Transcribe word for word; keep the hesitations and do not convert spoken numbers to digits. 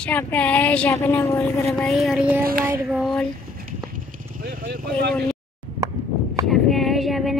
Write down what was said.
शाफे आए, शाफे ने बॉल करवाई और ये वाइट बॉल। कोई बॉल नहीं। शाफे आए, शाफे ने।